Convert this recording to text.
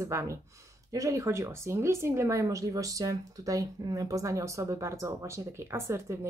Wami. Jeżeli chodzi o singli, single mają możliwość tutaj poznania osoby bardzo właśnie takiej asertywnej,